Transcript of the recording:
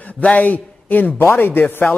They embodied their